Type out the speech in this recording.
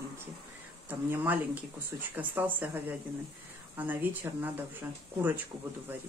Там мне маленький кусочек остался говядины, а на вечер надо уже курочку буду варить.